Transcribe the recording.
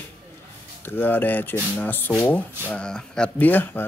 Từ đề chuyển số và gạt đĩa và.